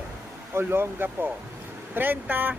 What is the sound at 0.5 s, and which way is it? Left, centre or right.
Speech, right.